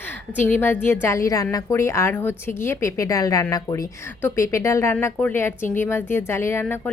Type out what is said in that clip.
চিংড়ি মাছ দিয়ে জালি রান্না করি, আর হচ্ছে গিয়ে পেঁপে ডাল রান্না করি। তো পেঁপে ডাল রান্না করলে আর চিংড়ি মাছ দিয়ে জালি রান্না করলে।